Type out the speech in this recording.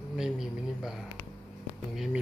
ไม่มีมินิบาร์ ตรงนี้มี